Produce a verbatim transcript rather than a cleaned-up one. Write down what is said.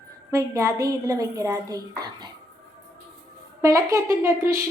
வைங்க, அதே இதில் வைங்க ராதை. விளக்கேத்துங்க கிருஷ்ண.